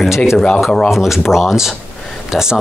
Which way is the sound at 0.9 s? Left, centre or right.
Centre.